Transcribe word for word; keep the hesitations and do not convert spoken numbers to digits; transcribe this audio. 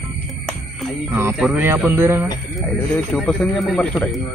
നാൽപ്പത് രൂപ ഞാൻ എന്ത് തരാനാ? അതിലൊരു ടു പെർസെന്റ് നമ്മൾ മറിച്ചൂടെ?